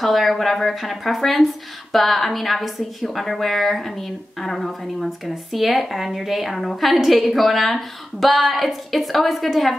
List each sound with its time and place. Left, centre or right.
0.0 s a woman's voice: centre